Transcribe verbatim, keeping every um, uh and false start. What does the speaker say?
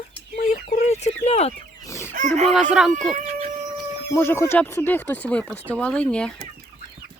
Моїх курей цыплят. Думала зранку, може, хоча б сюди хтось випустив, але ні.